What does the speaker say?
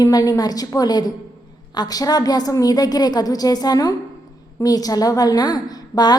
మిమ్మల్ని మర్చిపోలేదు. అక్షరాభ్యాసం మీ దగ్గరే కదూ చేశాను. మీ చలవ వలన బాగా.